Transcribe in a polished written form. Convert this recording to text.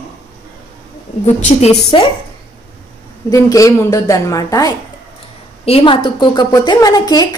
గుచ్చి తీస్తే దీనికి ఏమి ఉండొద్దు అనమాట. ఏం అతుక్కోకపోతే మన కేక్.